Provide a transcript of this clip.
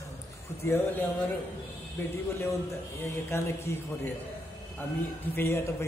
খুঁটিয়া বলে আমার বেটি বলে এখানে কি করে, আমি টিপাইয়া।